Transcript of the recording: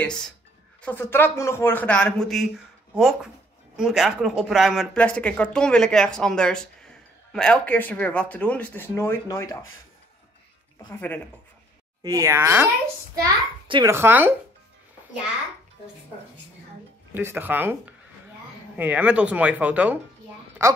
Is. Zoals de trap moet nog worden gedaan. Ik moet die hok moet ik eigenlijk nog opruimen. Plastic en karton wil ik ergens anders. Maar elke keer is er weer wat te doen. Dus het is nooit, nooit af. We gaan verder naar boven. Ja. Eerste. Zien we de gang? Ja, dat is de gang. Dit is de gang. Ja. Ja, met onze mooie foto. Ja.